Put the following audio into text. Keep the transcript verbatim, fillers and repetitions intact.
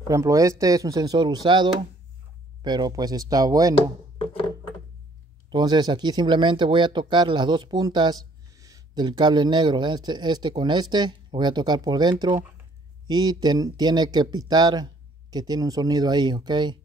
Por ejemplo, este es un sensor usado, pero pues está bueno. Entonces aquí simplemente voy a tocar las dos puntas del cable negro, este, este con este, lo voy a tocar por dentro y ten, tiene que pitar que tiene un sonido ahí, ok.